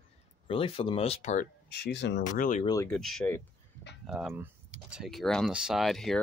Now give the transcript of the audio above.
Really, for the most part, she's in really, really good shape. I'll take you around the side here.